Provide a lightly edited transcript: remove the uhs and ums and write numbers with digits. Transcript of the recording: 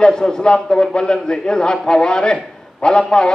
সাল্লাম তখন বললেন যে ইযহাব ফাওয়ারে ফালাম্মা।